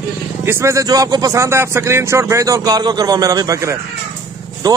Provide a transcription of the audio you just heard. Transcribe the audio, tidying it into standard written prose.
इसमें से जो आपको पसंद है आप स्क्रीनशॉट भेज दो और कार्गो करवाओ। मेरा भी बकरा है। दो।